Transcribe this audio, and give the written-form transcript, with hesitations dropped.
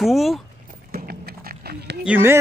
Cool? You missed.